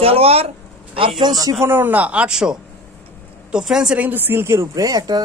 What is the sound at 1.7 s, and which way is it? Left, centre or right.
Speech, right.